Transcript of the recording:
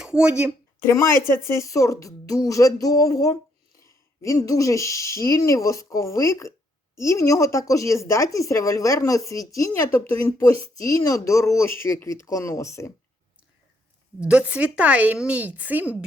Ході. Тримається цей сорт дуже довго, він дуже щільний, восковик, і в нього також є здатність револьверного цвітіння, тобто він постійно дорощує квітконоси. Доцвітає мій цим.